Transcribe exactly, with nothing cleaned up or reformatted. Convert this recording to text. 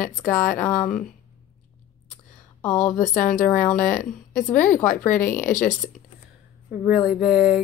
It's got um, all of the stones around it. It's very quite pretty. It's just really big.